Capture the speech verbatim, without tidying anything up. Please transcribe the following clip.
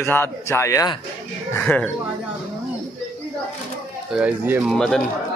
साथ चाय है। तो गाइस ये मदन।